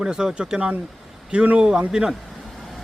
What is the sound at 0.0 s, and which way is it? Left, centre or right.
Speech, centre.